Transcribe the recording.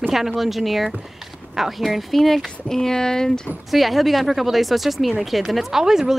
mechanical engineer out here in Phoenix. And so yeah, he'll be gone for a couple days, so it's just me and the kids, and it's always really